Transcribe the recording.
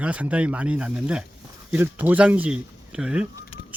상당히 많이 났는데 이런 도장지를.